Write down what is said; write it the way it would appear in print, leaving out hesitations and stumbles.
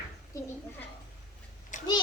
กินอีกนะคะ